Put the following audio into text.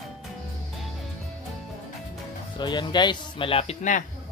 So yan guys, malapit na.